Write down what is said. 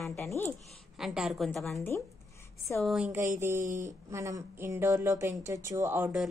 అని అంటారు కొంతమంది. సో ఇంకా ఇది మనం ఇండోర్లో పెంచొచ్చు, అవుట్డోర్.